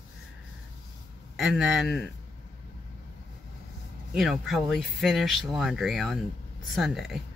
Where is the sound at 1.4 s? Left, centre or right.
Centre.